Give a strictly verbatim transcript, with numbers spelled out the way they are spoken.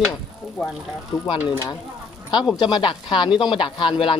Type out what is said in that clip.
เนี่ย ทุกวันครับ ทุกวันเลยนะ ถ้าผมจะมาดักทานนี่ต้องมาดักทานเวลา